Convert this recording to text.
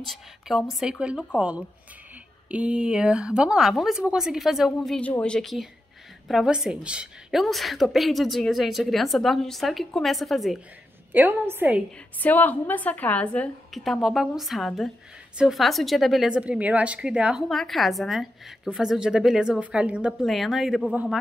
Porque eu almocei com ele no colo. E vamos lá, vamos ver se eu vou conseguir fazer algum vídeo hoje aqui pra vocês. Eu não sei, eu tô perdidinha, gente. A criança dorme, a gente sabe o que começa a fazer. Eu não sei se eu arrumo essa casa, que tá mó bagunçada, se eu faço o dia da beleza primeiro, eu acho que o ideal é arrumar a casa, né? Que eu vou fazer o dia da beleza, eu vou ficar linda, plena, e depois vou arrumar.